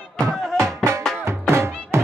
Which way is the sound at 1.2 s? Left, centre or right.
Right.